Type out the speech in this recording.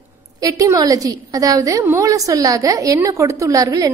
Etymology, அதாவது மூல சொல்லாக என்ன கொடுத்துள்ளார்கள்.